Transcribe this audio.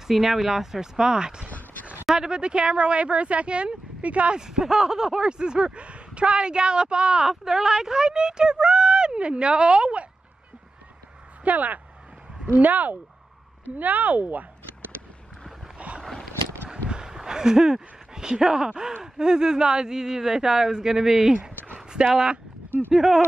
See, now we lost our spot. I had to put the camera away for a second because all the horses were trying to gallop off. They're like, I need to run. No. Stella. No. No. Yeah, this is not as easy as I thought it was gonna be. Stella, no.